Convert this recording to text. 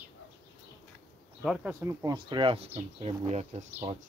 Dar ca să nu construiască îmi trebuie acest spațiu.